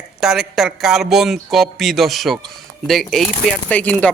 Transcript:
একটার carbon copy দর্শক। এই পেয়ারটাই কিন্তু।